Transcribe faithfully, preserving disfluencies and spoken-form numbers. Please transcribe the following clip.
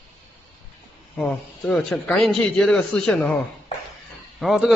哦，这个感应器接这个四线的哈，然后这个。